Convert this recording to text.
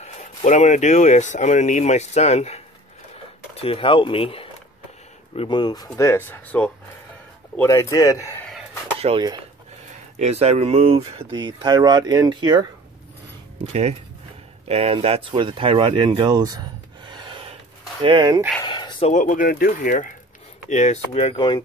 What I'm going to do is I'm going to need my son to help me remove this. So what I did, I'll show you, is I removed the tie rod end here, okay, and that's where the tie rod end goes. And so what we're going to do here is we are going